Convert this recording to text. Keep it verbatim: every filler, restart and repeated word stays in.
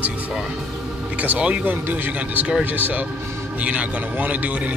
Too far. Because all you're gonna do is you're gonna discourage yourself, and you're not gonna wanna do it anymore.